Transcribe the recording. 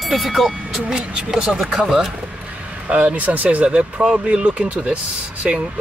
Difficult to reach because of the cover. Nissan says that they'll probably look into this, saying